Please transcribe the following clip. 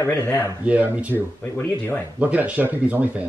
Get rid of them. Yeah, me too. Wait, what are you doing? Looking at Chef Pee Pee's OnlyFans.